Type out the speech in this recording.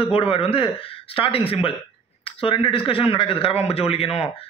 கோடு word வந்து starting simple. So ரெண்டு டிஸ்கஷனும் நடக்குது, கரப்பாம்பூச்சி ஒழிக்கணும்.